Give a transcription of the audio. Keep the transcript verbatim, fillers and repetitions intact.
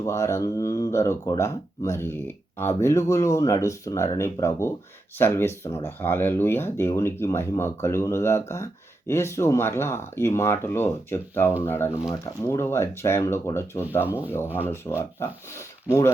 వారందరూ కూడా మరి ఆ వెలుగులో నడుస్తున్నారని ప్రభు సెలవిస్తున్నాడు. హల్లెలూయా. దేవునికి మహిమ కలుగునుగాక. యేసు మరలా ఈ మాటలో చెప్తా ఉన్నాడు అనమాట. మూడవ అధ్యాయంలో కూడా చూద్దాము. యోహాను సువార్త మూడో.